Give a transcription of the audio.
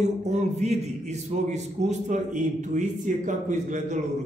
On vidi iz svog iskustva i intuicije kako je izgledalo.